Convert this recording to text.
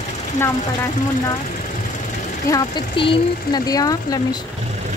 नाम पड़ा है मुन्नार। यहाँ पे 3 नदियाँ लमिश।